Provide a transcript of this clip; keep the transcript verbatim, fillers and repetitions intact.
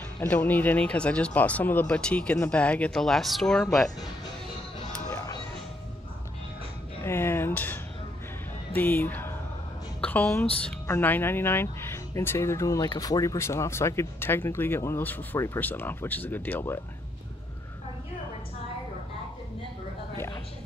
I don't need any because I just bought some of the batik in the bag at the last store, but yeah. And the cones are nine ninety-nine, and today they're doing like a forty percent off, so I could technically get one of those for forty percent off, which is a good deal, but Are you a retired or active member of our yeah.